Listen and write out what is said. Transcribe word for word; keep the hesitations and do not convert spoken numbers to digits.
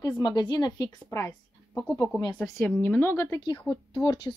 Из магазина Fix Price. Покупок у меня совсем немного таких вот творческих.